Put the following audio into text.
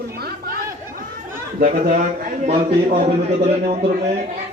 দেখা যাক, বলটি অবিবাহিত দলের নিয়ন্ত্রণে।